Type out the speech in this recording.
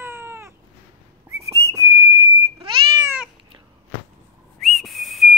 (no speech)